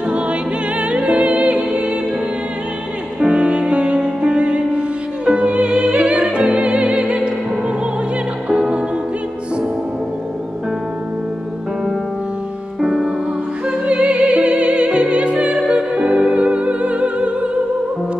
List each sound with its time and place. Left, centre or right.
0.1 s music: right
3.2 s music: centre
8.5 s music: centre
12.8 s music: centre
13.7 s music: right